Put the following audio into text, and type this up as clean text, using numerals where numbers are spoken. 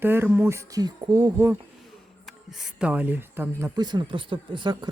Термостійкого сталі. Там написано, просто закрито.